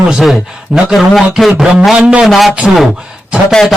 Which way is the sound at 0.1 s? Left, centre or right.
Centre.